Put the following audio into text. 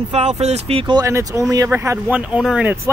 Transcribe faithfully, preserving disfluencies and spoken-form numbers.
File for this vehicle, and it's only ever had one owner in its life.